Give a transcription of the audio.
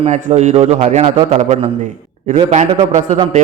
మ్యాచ్లో ఈ రోజు హర్యానాతో తలపడనుంది. 20 పాయింట్లతో ప్రస్తుతం.